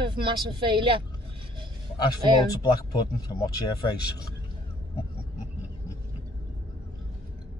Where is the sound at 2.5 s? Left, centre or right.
Centre.